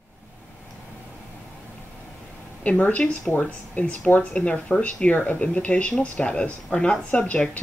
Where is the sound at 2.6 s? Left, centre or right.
Left.